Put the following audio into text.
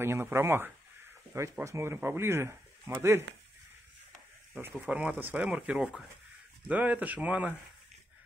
А не на промах. Давайте посмотрим поближе модель. Потому что у формата своя маркировка. Да, это Shimano.